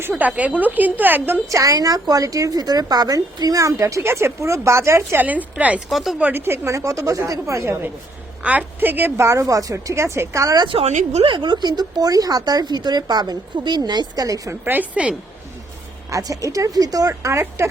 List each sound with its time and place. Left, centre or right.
0.1 s a woman's voice: centre
1.5 s speech: right
5.2 s a woman's voice: centre
5.9 s speech: centre
6.1 s a woman's voice: right
6.7 s a woman's voice: right
8.4 s a woman's voice: centre; by 10.5 s right
10.5 s speech: right
11.3 s speech: right
14.6 s a woman's voice: right
16.0 s speech: right